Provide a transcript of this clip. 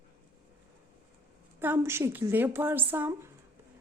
Ben bu şekilde yaparsam